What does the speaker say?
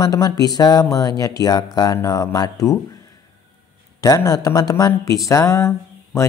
Teman-teman bisa menyediakan madu dan teman-teman bisa